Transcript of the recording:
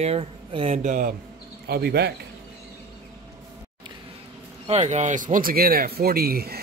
There, and I'll be back. All right, guys, once again at 40